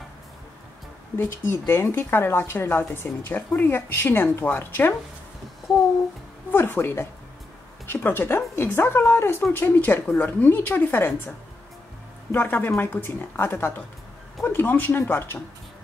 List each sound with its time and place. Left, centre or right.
1.1 s a woman's voice: left
6.5 s speech: left
7.8 s a sound: left
8.7 s a woman's voice: left